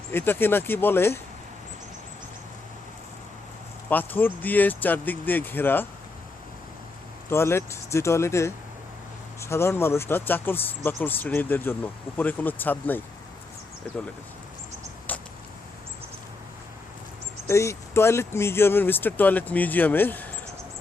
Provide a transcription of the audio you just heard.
এটাকে নাকি বলে পাথর দিয়ে চারদিক দিয়ে ঘেরা টয়লেট, যে টয়লেটে সাধারণ মানুষ না, চাকর বাকর শ্রেণীদের জন্য। উপরে কোনো ছাদ নাই এই টয়লেটের। এই টয়লেট মিউজিয়ামের, মিস্টার টয়লেট মিউজিয়ামের।